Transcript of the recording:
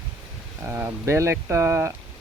Bell একটা।